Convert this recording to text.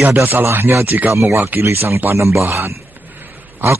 Tiada salahnya jika mewakili Sang Panembahan. Aku